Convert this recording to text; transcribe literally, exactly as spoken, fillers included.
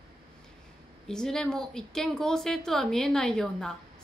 いずれも一見合成とは見えないような。